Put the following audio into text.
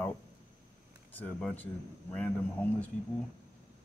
Out to a bunch of random homeless people.